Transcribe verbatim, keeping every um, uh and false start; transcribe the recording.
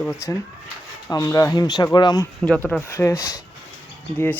পাচ্ছেন আমরা হিমসাগর আম যতটা ফ্রেশ দিয়েছি।